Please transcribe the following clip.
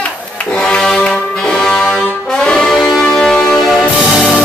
(no speech)